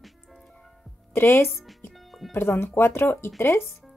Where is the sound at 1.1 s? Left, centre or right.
Left.